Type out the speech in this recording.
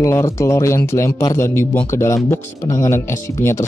Telur-telur yang dilempar dan dibuang ke dalam box penanganan SCP-nya.